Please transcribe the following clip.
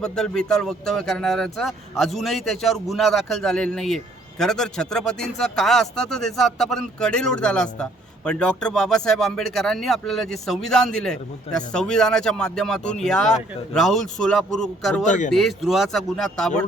बद्दल बेताल वक्तव्य करणाऱ्याचा अजूनही त्याच्यावर गुन्हा दाखल झालेला नाहीये. खरं तर छत्रपतींचा काळ असता तर त्याचा आत्तापर्यंत कडेलोट झाला असता, पण डॉक्टर बाबासाहेब आंबेडकरांनी आपल्याला जे संविधान दिलंय त्या संविधानाच्या माध्यमातून या राहुल सोलापूरकरवर देशद्रोहाचा गुन्हा ताबडतोब.